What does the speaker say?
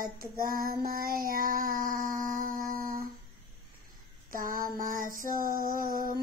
Gamaya Tamaso.